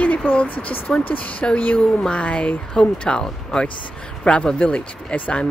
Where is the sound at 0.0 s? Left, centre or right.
Left.